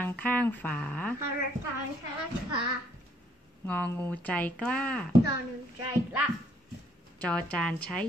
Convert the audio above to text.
งข้างฝา ระฆังข้างฝา งองูใจกล้า จอหนูใจกล้า จอจานใช้